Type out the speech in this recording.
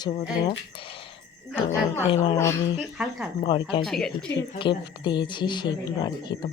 বন্ধুরা, তো এবার আমি বরকে আর কি কী কী গিফট দিয়েছি সেগুলো আর কি।